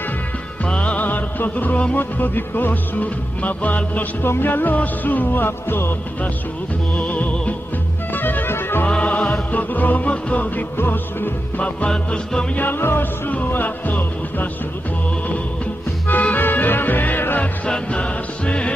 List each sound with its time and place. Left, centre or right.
0.7 s music: centre; by 5.9 s left
7.0 s music: left
8.8 s music: left
10.8 s music: left
11.9 s music: centre
12.5 s music: left
17.6 s music: centre